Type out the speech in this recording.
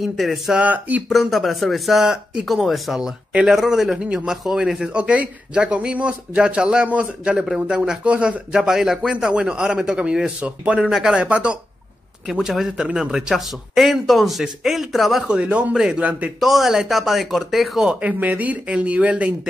Interesada y pronta para ser besada y cómo besarla. El error de los niños más jóvenes es, ok, ya comimos, ya charlamos, ya le pregunté algunas cosas, ya pagué la cuenta, bueno, ahora me toca mi beso. Y ponen una cara de pato que muchas veces termina en rechazo. Entonces, el trabajo del hombre durante toda la etapa de cortejo es medir el nivel de interés.